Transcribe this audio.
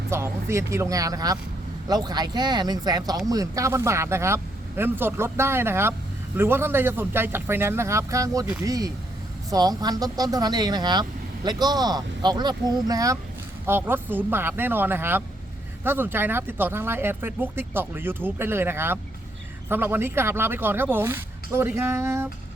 2 CNG โรงงานนะครับ เราขายแค่ 129,000 บาทนะครับ เงินสดลดได้นะครับ หรือว่าท่านใดจะสนใจจัดไฟแนนซ์นะครับ ค่างวดอยู่ที่ 2,000 ต้นๆเท่านั้นเองนะครับ แล้วก็ออกรถภูมินะครับ ออกรถ0บาทแน่นอนนะครับ ถ้าสนใจนะครับติดต่อทางไลน์แอด Facebook TikTok หรือ YouTube ได้เลยนะครับ สำหรับวันนี้กราบลาไปก่อนครับผม สวัสดีครับ